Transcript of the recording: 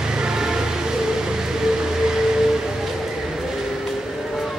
(no speech)